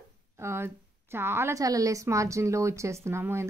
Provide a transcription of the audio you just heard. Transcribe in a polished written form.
చాలా చాలా లెస్ మార్జిన్లో ఇచ్చేస్తున్నాము.